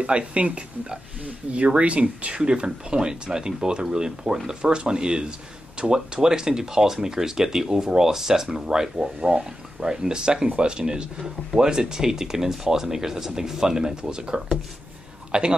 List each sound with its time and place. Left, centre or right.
0.0 s speech: right